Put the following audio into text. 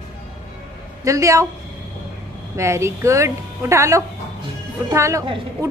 जल्दी आओ। Very good, उठा लो, उठा लो।